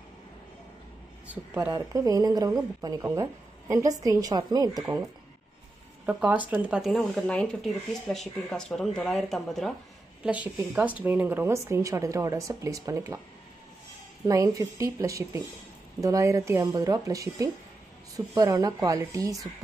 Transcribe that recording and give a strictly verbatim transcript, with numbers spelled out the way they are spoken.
சூப்பராக இருக்குது. வேணுங்கிறவங்க புக் பண்ணிக்கோங்க. அண்ட் ப்ளஸ் ஸ்க்ரீன்ஷாட்டுமே எடுத்துக்கோங்க. இப்போ காஸ்ட் வந்து பார்த்தீங்கன்னா உங்களுக்கு nine fifty rupees plus shipping cost வரும். தொள்ளாயிரத்து ஐம்பது ரூபா plus shipping cost. வேணுங்கிறவங்க ஸ்க்ரீன்ஷாட் எடுத்துகிட்டு ஆர்டர்ஸை ப்ளேஸ் பண்ணிக்கலாம். Nine fifty plus shipping, தொள்ளாயிரத்தி ஐம்பது ரூபா ப்ளஸ் ஷிப்பிங். சூப்பரான குவாலிட்டி, சூப்பர்.